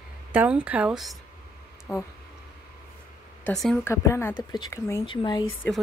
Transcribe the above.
Tá um caos, ó. Tá sem lugar pra nada praticamente, mas eu vou